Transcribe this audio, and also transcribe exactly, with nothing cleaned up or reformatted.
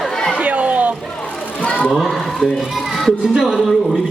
귀여워. 뭐, 네. 또 진짜 마지막으로 우리.